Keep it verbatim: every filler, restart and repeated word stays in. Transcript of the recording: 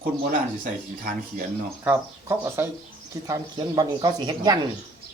คนโบราณสิใส่ขี้ทานเขียนเนาะ ครับ เขาก็ใส่ขี้ทานเขียนบัดนี้เขาสิเฮ็ดยันต์